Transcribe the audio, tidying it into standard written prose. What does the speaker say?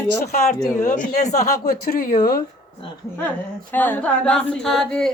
Çıkar diyor. Nezaha götürüyor. He, Mahmut abi.